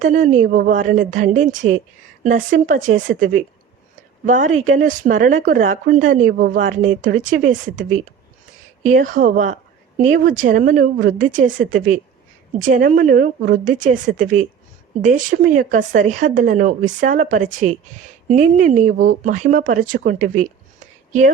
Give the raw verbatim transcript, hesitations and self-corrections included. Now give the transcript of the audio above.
నీవు వారిని దండించి నశింపచేసితివి. వారికను స్మరణకు రాకుండా నీవు వారిని తుడిచివేసితివి. యెహోవా, నీవు జనమును వృద్ధి చేసితివి, జనమును వృద్ధి చేసితివి. దేశము యొక్క సరిహద్దులను విశాలపరిచి నిన్ను నీవు మహిమపరుచుకుంటివి.